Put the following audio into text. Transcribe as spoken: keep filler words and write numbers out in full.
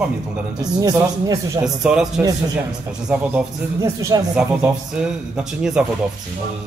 Tą gadem. To jest coraz, Nie słysz- nie słyszałem to jest coraz częstsze Nie słyszałem zjawisko, że zawodowcy, Nie słyszałem o takim zawodowcy, znaczy nie zawodowcy, no,